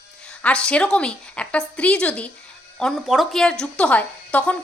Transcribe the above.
আর সেরকমই একটা স্ত্রী যদি অন্য পরকীয়ায় যুক্ত হয়, তখন।